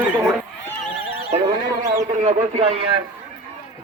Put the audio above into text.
கொஞ்சம் முன்னாடி போய் அவுத்துருங்க, கோச்சுக்காதீங்க.